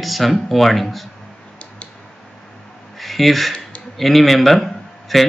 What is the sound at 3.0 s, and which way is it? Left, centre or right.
A man's voice, centre.